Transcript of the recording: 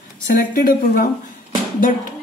Selected a program that.